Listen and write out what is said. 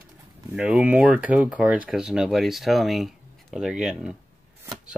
No more code cards because nobody's telling me what they're getting. So.